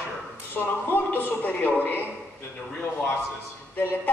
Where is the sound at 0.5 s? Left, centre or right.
Left.